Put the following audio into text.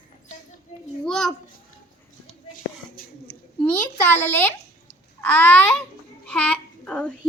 Walk. मी चालले. I.